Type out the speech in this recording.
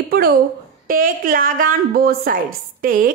ఇప్పుడు take log on both sides. Take.